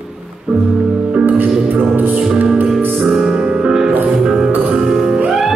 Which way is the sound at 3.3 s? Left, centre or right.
Right.